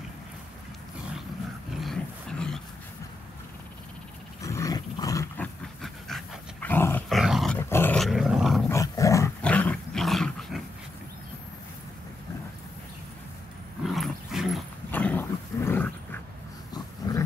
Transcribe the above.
(no speech)